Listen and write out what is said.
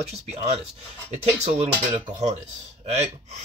Let's just be honest. It takes a little bit of cojones, right?